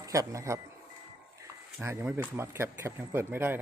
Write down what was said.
Cab นะครับ นะฮะยังไม่เป็น Smart Cab cab ยังเปิดไม่ได้